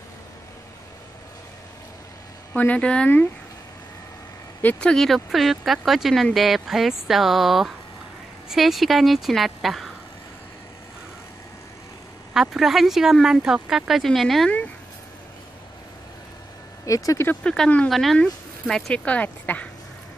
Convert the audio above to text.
오늘은 예초기로 풀 깎아주는데 벌써 3시간이 지났다. 앞으로 1시간만 더 깎아주면은 예초기로 풀 깎는 거는 마칠 것 같다.